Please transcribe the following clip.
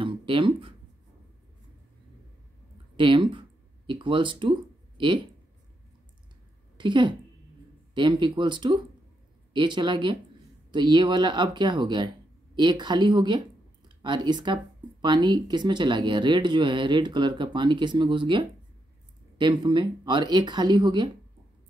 Temp equals to A, ठीक है, temp equals to ए चला गया। तो ये वाला अब क्या हो गया, ए खाली हो गया और इसका पानी किस में चला गया, रेड जो है, रेड कलर का पानी किस में घुस गया, टेम्प में, और ए खाली हो गया।